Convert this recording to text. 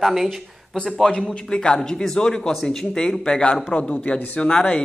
Você pode multiplicar o divisor e o quociente inteiro, pegar o produto e adicionar a